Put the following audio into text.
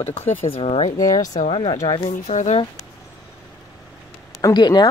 But the cliff is right there, so I'm not driving any further. I'm getting out.